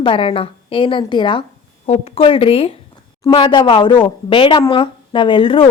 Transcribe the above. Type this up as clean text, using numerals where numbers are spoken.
ಬರೋಣ, ಏನಂತೀರಾ? ಒಪ್ಕೊಳ್ರಿ. ಮಾಧವ ಅವರು, ಬೇಡಮ್ಮ, ನಾವೆಲ್ಲರೂ.